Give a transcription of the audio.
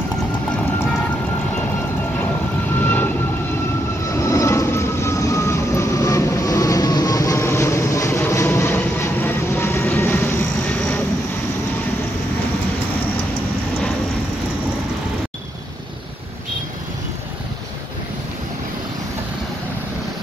(no speech)